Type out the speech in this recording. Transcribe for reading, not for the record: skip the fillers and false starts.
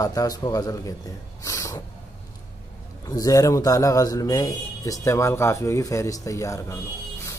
आता है उसको गज़ल कहते हैं। ज़ेर मुताला गज़ल में इस्तेमाल काफ़ियों की फ़हरिस्त तैयार कर दो।